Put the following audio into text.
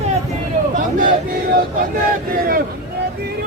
തന്നേ തീരൂ, തന്നേ തീരൂ.